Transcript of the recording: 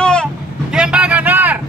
¿Quién va a ganar?